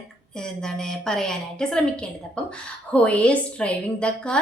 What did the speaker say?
എന്താണ് പറയാനായിട്ട് ശ്രമിക്കേണ്ടത്. അപ്പം who is driving the car?